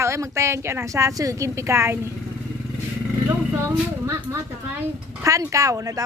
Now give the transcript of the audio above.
เอ้ย หมากแตงเจ้าน่ะ ซาซื้อกินปีกายนี่ ลงสองมื้อมา มาแต่ไป 1,900 นะตา